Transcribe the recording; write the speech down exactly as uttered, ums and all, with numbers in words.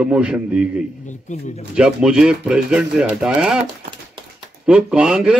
Promotion दी गई। जब मुझे प्रेसिडेंट से हटाया तो कांग्रेस।